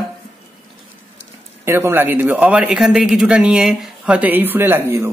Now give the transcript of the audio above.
এরকম লাগিয়ে দেবো। আবার এখান থেকে কিছুটা নিয়ে হয়তো এই ফুলে লাগিয়ে দেবো।